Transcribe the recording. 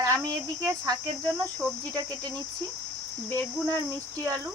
আর আমি এদিকে শাকের জন্য সবজিটা কেটে নিচ্ছি, বেগুন আর মিষ্টি আলু।